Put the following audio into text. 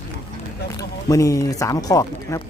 มื้อนี้สามคอกนะครับ